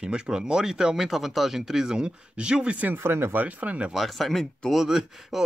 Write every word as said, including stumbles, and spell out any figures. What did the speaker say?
Mas pronto, Morita aumenta a vantagem três a um. Gil Vicente, Fran Navarro. Fran Navarro sai-me em toda.